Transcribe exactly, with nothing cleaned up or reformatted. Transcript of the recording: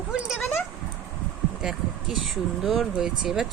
ফুল দেবে না? দেখো কি সুন্দর হয়েছে। এবার।